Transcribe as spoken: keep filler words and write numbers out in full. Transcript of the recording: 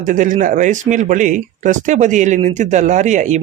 ಮಧ್ಯದಲ್ಲಿನ rice mill ಬಳಿ ರಸ್ತೆ ಬದಿಯಲ್ಲಿ ನಿಂತಿದ್ದ ಲಾರಿಯ.